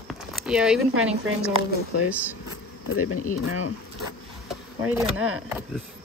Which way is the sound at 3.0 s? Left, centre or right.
Left.